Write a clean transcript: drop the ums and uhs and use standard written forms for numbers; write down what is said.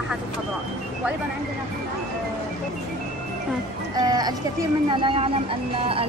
الخضراء. وأيضا عندنا هنا الكثير منا لا يعلم أن.